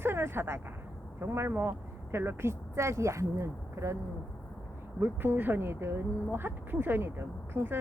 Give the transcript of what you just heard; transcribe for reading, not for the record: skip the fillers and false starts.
풍선을 사다가 정말 뭐 별로 비싸지 않는 그런 물풍선이든 뭐 하트풍선이든 풍선.